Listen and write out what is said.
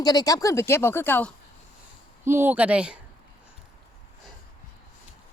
จะได้กลับขึ้นไปเก็บเอาคือเก่า หมู่ก็ได้